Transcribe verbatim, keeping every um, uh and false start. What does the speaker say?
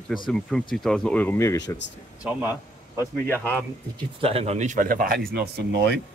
Das sind fünfzigtausend Euro mehr geschätzt. Schau mal, was wir hier haben, die gibt's leider noch nicht, weil der Wagen ist noch so neu.